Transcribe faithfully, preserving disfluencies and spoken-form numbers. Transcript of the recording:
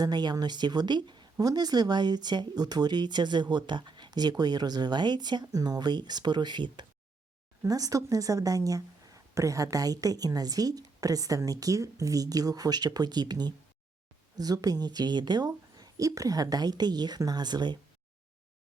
За наявності води вони зливаються і утворюється зигота, з якої розвивається новий спорофіт. Наступне завдання. Пригадайте і назвіть представників відділу хвощеподібні. Зупиніть відео і пригадайте їх назви.